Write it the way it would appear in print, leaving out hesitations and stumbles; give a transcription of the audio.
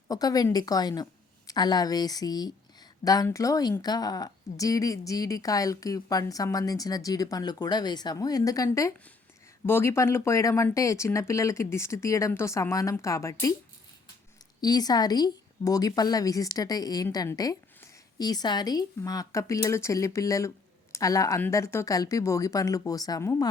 ఒక వెండి కాయిన్ అలా వేసి దాంట్లో ఇంకా జీడికాయలకి సంబంధించిన జీడి పండ్లు కూడా వేసాము. ఎందుకంటే భోగి పండ్లు పోయడం అంటే చిన్నపిల్లలకి దిష్టి తీయడంతో సమానం కాబట్టి. ఈసారి భోగి పళ్ళ విశిష్టత ఏంటంటే, ఈసారి మా అక్క పిల్లలు, చెల్లి పిల్లలు అలా అందరితో కలిపి భోగి పండ్లు పోసాము. మా.